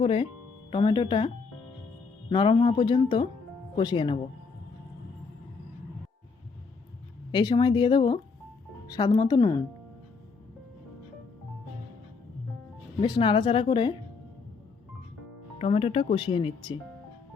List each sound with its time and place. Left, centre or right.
0.0 s speech: centre
2.3 s speech: centre
7.3 s speech: centre
13.0 s speech: centre
15.5 s speech: left